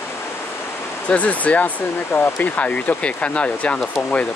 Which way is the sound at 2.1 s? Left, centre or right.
Left.